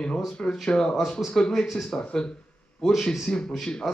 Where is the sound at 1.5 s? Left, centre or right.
Centre.